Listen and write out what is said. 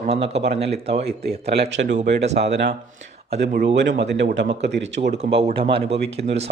എന്നൊക്കെ പറഞ്ഞാൽ എത്ര ലക്ഷം രൂപയുടെ സാധന, അത് മുഴുവനും അതിന്റെ ഉടമക്ക് തിരിച്ചു കൊടുക്കുമ്പോൾ ഉടമ അനുഭവിക്കുന്നൊരു.